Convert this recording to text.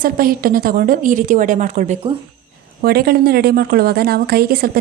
ಸ್ವಲ್ಪ ಹಿಟ್ಟನ್ನು ತಗೊಂಡು ಈ ರೀತಿ ವಡೆ ಮಾಡ್ಕೊಳ್ಬೇಕು. ವಡೆಗಳನ್ನು ರೆಡಿ ಮಾಡ್ಕೊಳ್ಳುವಾಗ ನಾವು ಕೈಗೆ ಸ್ವಲ್ಪ